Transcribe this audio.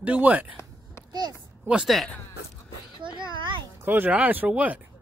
Do what? This. What's that? Close your eyes. Close your eyes for what?